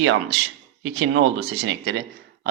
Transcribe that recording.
Yanlış. 2'nin olduğu seçenekleri.